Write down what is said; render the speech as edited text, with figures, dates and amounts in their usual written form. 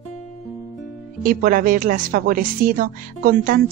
Y por haberlas favorecido con tanto.